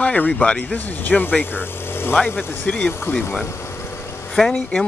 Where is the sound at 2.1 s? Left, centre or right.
Left.